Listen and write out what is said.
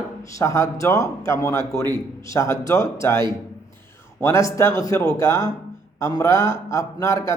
সাহায্য কামনা করি, সাহায্য চাই। ওয়ানাস্তাগফিরুকা, আমরা আপনার কাছে।